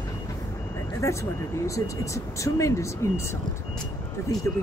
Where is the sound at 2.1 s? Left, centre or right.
Left.